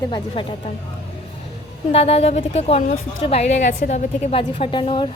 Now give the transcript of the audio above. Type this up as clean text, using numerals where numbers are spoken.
বাজি ফাটাতাম। দাদা যবে থেকে কর্মসূত্রে বাইরে গেছে তবে থেকে বাজি ফাটানোর।